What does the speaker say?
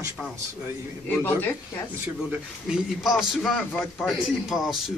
Je pense. Et Bolduc, yes. Monsieur Bolduc. Mais il parle souvent, votre parti parle souvent.